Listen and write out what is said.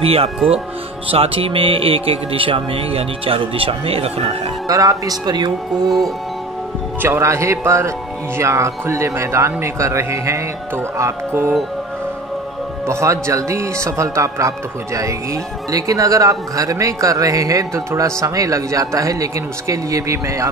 भी आपको साथ ही में एक एक दिशा में यानी चारों दिशा में रखना है। अगर आप इस प्रयोग को चौराहे पर या खुले मैदान में कर रहे हैं तो आपको बहुत जल्दी सफलता प्राप्त हो जाएगी, लेकिन अगर आप घर में कर रहे हैं तो थोड़ा समय लग जाता है। लेकिन उसके लिए भी मैं।